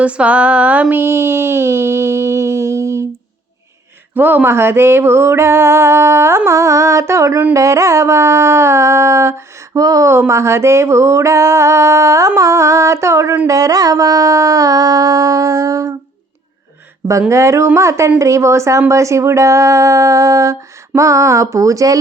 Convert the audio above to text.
స్వామి. ఓ మహదేవుడా మా తోడుండరావా, ఓ మహదేవుడా మా తోడుండరావా. బంగారు మా తండ్రి ఓ సాంబ శివుడా, మా పూజలు.